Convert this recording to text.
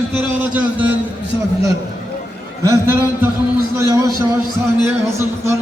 Mehteri alacağız değerli misafirler. Mehteren takımımızla yavaş yavaş sahneye hazırlıklar.